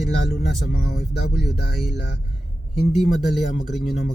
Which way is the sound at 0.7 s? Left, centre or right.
Left.